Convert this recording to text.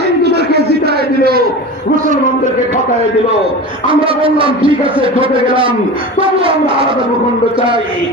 হিন্দুদেরকে জিতায় দিল, মুসলমানদেরকে ঠকায় দিল। আমরা বললাম ঠিক আছে, ঠকে গেলাম, তবু আমরা আলাদা ভূখণ্ড চাই।